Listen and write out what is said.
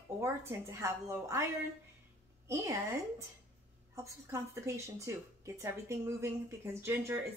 Or tend to have low iron, and helps with constipation too. Gets everything moving because ginger is